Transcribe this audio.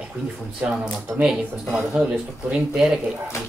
E quindi funzionano molto meglio in questo modo. Sono delle strutture intere che il